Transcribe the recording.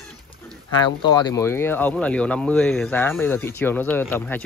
Hai ống to thì mỗi ống là liều 50, giá bây giờ thị trường nó rơi tầm 2,5 triệu.